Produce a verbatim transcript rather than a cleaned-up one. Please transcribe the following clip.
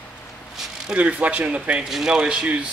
Look at the reflection in the paint, no issues.